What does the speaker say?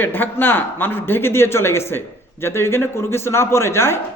ঢাকনা মানুষ ঢেকে দিয়ে চলে গেছে, যাতে ওইখানে কোনো কিছু না পড়ে যায়।